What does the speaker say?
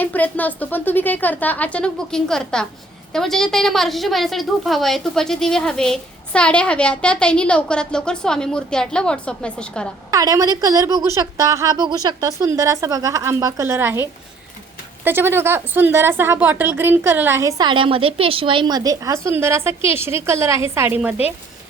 प्रयत्न असतो, पण तुम्ही काय करता, अचानक बुकिंग करता. त्यामुळे ज्या ज्या ताईंना मार्गशीर्ष महिन्यासाठी धूप हवं आहे, तुपाचे दिवे हवे, साड्या हव्या, त्या ताईंनी लवकरात लवकर स्वामी मूर्ती आर्टला व्हॉट्सअप मेसेज करा. साड्यामध्ये कलर बघू शकता, हा बघू शकता, सुंदर असा बघा हा आंबा कलर आहे. त्याच्यामध्ये बघा सुंदर असा हा bottle green colour आहे साड्यामध्ये पेशवाईमध्ये. हा सुंदर असा केशरी कलर आहे साडीमध्ये.